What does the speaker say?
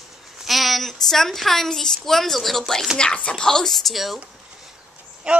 And sometimes he squirms a little, but he's not supposed to.